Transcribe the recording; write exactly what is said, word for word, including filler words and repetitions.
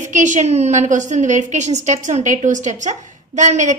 Verification మనకు వస్తుంది. Verification steps ఉంటాయి, టూ స్టెప్స్. దాని మీద.